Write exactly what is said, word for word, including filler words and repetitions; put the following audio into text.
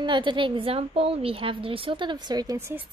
Another example, we have the resultant of certain systems.